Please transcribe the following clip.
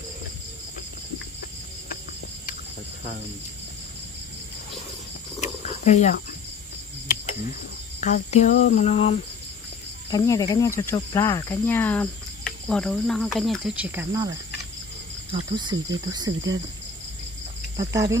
Bây giờ cá tiêu mà nó cái nhà để cái nhà cho chụp là cái nhà qua đó nó cái nhà tôi chỉ cả nó rồi nó tôi xử thì bà ta đi.